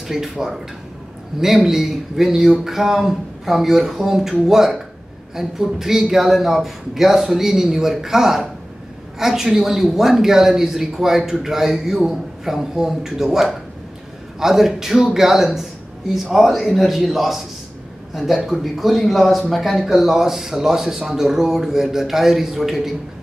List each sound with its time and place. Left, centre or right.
0.1 s speech: centre